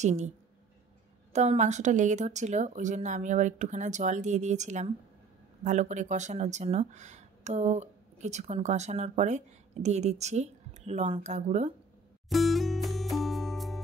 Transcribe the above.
চিনি। তো আমার মাংসটা লেগে ধরছিল, ওই জন্য আমি আবার একটুখানি জল দিয়ে দিয়েছিলাম ভালো করে কষানোর জন্য। তো কিছুক্ষণ কষানোর পরে দিয়ে দিচ্ছি লঙ্কা গুঁড়ো।